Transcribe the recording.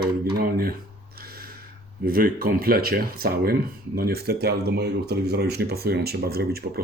Oryginalnie w komplecie całym. No niestety, ale do mojego telewizora już nie pasują. Trzeba zrobić po prostu.